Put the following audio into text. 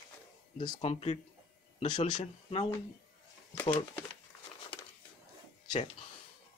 This complete the solution. Now we for check.